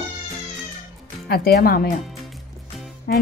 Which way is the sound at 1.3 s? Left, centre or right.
Left.